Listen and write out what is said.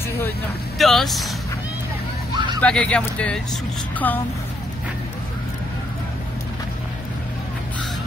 Hood number dos. Back again with the switch com.